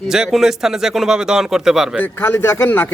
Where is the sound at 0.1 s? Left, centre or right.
Centre.